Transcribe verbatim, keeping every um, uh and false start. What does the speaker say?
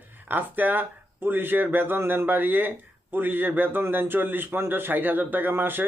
আজকে পুলিশের বেতন দেন বাড়িয়ে, পুলিশের বেতন দেন চল্লিশ পঞ্চাশ ষাট হাজার টাকা মাসে।